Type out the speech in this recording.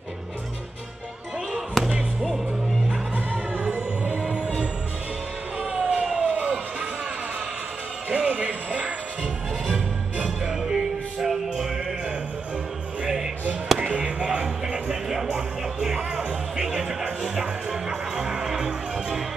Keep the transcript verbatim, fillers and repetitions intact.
Blast this hook! Oh! Ha ha! You'll be flat! Going somewhere? Let's I'm gonna make you walk the I'll feed you to the sharks!